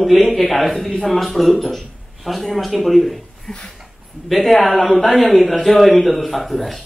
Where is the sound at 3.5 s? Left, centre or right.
Left.